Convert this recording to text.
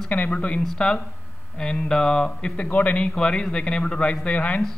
Can able to install, and if they got any queries, they can able to raise their hands.